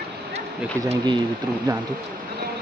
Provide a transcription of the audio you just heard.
ଦେଖି ଚାହିଁକି ଭିତରକୁ ଯାଆନ୍ତୁ।